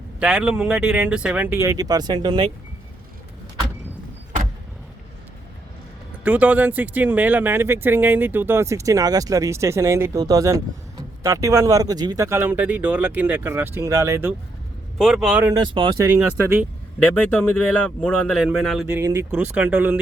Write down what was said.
టైర్లు ముంగటి రెండు 70-80% ఉన్నాయి. 2016 మేలో మ్యానుఫ్యాక్చరింగ్ అయింది. 2016 ఆగస్ట్లో రిజిస్ట్రేషన్ అయింది. 2031 వరకు జీవితకాలం ఉంటుంది. డోర్ల కింద ఎక్కడ రస్టింగ్ రాలేదు. 4 power Windows, power steering వస్తుంది. 79,384 తిరిగింది. క్రూజ్ కంట్రోల్ ఉంది.